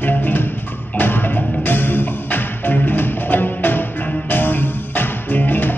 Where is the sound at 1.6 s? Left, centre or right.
Left.